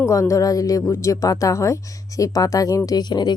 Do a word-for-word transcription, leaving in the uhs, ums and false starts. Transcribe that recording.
গন্ধরাজ লেবুর যে পাতা হয় সেই পাতা কিন্তু এখানে।